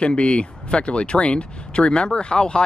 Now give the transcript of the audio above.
Can be effectively trained to remember how high